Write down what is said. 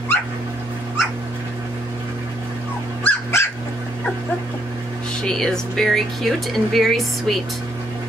She is very cute and very sweet.